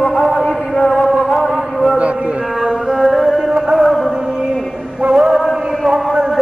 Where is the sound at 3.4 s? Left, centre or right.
Centre.